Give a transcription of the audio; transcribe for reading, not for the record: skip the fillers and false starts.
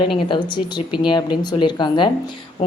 நீங்கள் தவிச்சிட்ருப்பீங்க அப்படின்னு சொல்லியிருக்காங்க.